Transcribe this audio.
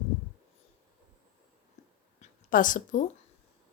పసుపు.